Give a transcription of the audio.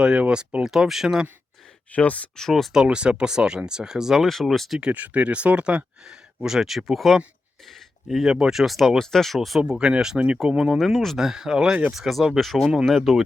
Вітає вас Полтавщина. Зараз що сталося по саджанцях? Залишилось тільки 4 сорта, вже чепуха. І я бачу, осталось те, що особо, звісно, нікому воно не нужне, але я б сказав би, що воно.